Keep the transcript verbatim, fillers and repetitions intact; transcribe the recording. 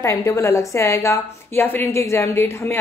Time table अलग से आएगा या फिर इनके एग्जाम डेट हमें।